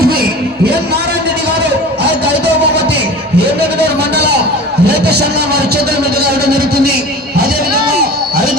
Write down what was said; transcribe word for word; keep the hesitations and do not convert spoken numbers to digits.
ఎన్ నారాయణ రెడ్డి గారు ఆ యొక్క ఐదవ బహుమతి ఎమ్మిగనూరు మండల రైతు సంఘం వారి చేతుల మీదుగా ఇవ్వడం జరుగుతుంది. అదేవిధంగా ఐదు.